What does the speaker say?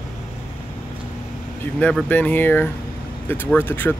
If you've never been here, it's worth the trip.